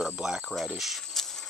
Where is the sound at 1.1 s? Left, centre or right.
Centre.